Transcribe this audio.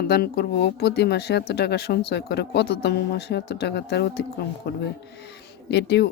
সমাধান করব। প্রতি মাসে এত টাকা সঞ্চয় করে কততম মাসে এত টাকা তার অতিক্রম করবে, এটি।